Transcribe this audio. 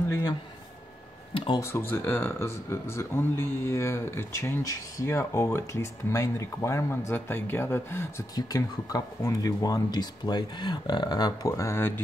Only change here, or at least main requirement that I gathered, that you can hook up only one display.